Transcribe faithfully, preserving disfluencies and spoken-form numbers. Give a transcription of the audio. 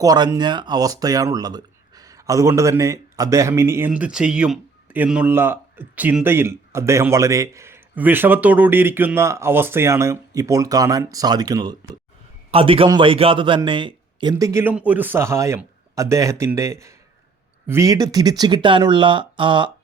കുറഞ്ഞ അവസ്ഥയാണുള്ളത്. അതുകൊണ്ട് തന്നെ അദ്ദേഹം ഇനി എന്ത് ചെയ്യും എന്നുള്ള ചിന്തയിൽ അദ്ദേഹം വളരെ വിഷമത്തോടുകൂടിയിരിക്കുന്ന അവസ്ഥയാണ് ഇപ്പോൾ കാണാൻ സാധിക്കുന്നത്. അധികം വൈകാതെ തന്നെ എന്തെങ്കിലും ഒരു സഹായം, അദ്ദേഹത്തിന്റെ വീട് തിരിച്ചു കിട്ടാനുള്ള ആ.